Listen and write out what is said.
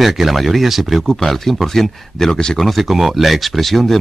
Que la mayoría se preocupa al 100% de lo que se conoce como la expresión de